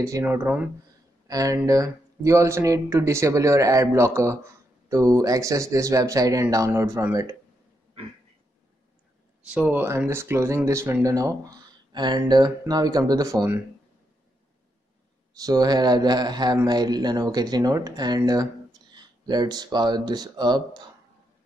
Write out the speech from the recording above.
K3 Note ROM, and you also need to disable your ad blocker to access this website and download from it. So I'm just closing this window now, and now we come to the phone. So here I have my Lenovo K3 Note, and let's power this up.